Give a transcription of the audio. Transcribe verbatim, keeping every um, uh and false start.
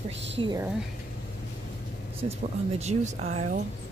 Over here, since we're on the juice aisle,